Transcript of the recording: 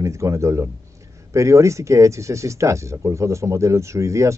Κυβερνητικών εντολών. Περιορίστηκε έτσι σε συστάσεις, ακολουθώντας το μοντέλο της Σουηδίας.